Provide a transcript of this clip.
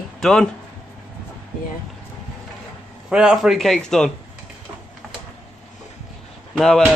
Done? Yeah. 3 out of 3 cakes done. Now